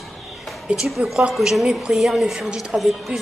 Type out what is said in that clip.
Et tu peux croire que jamais prières ne furent dites avec plus.